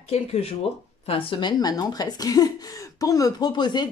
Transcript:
Quelques jours, enfin semaines maintenant presque, pour me proposer.